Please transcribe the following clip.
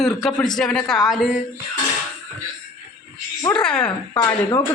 ഇറുക്ക പിടിച്ചിട്ട് അവന്റെ കാല് വിടറ, കാല് നോക്ക്.